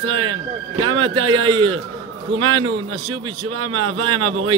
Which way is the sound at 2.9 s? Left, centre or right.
Right.